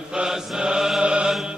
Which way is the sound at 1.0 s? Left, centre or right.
Right.